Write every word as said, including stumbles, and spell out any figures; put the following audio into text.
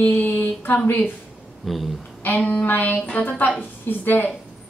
He can't breathe. Hmm. And my daughter thought he's dead.